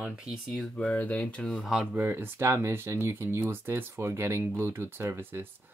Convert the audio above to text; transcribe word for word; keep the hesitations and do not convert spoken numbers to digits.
On P Cs where the internal hardware is damaged, and you can use this for getting Bluetooth services.